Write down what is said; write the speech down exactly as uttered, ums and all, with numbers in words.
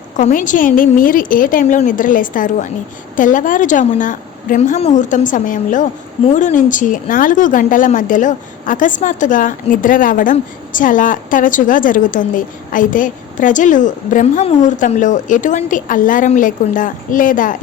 Comment చేయండి మీరు ఏ టైంలో నిద్రలేస్తారు అని. తెల్లవారుజామున బ్రహ్మ ముహూర్తం సమయంలో మూడు నుంచి నాలుగు గంటల మధ్యలో అకస్మాత్తుగా నిద్ర రావడం చాలా తరచుగా జరుగుతుంది. అయితే ప్రజలు బ్రహ్మ ముహూర్తంలో ఎటువంటి అల్లారం లేకుండా లేదా.